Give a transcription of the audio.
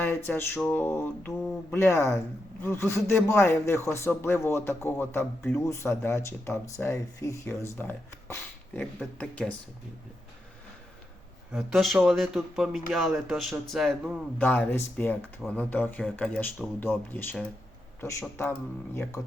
Що, ну, бля, ну, немає в них особливого такого там плюса, да, чи там це, фіг його знає. Якби таке собі, бля. То, що вони тут поміняли, то, що це, ну, да, респект, воно трохи, звісно, удобніше. То, що там як.